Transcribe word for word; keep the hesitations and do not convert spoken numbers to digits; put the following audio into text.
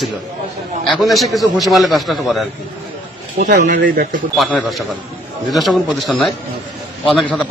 ছিল, এখন এসে কিছু ভুসি মালের ব্যবসা করে আর কি। কোথায় ওনার এই ব্যবসা? পাটনার ব্যবসা করে, নিজস্ব কোনো প্রতিষ্ঠান নাই, অনেকের সাথে।